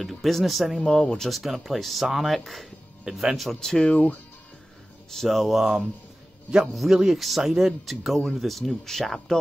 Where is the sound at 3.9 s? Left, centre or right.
Left.